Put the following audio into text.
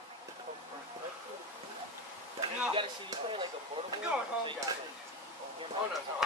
You gotta see, you play like a portable. I'm going home, guys. Oh no.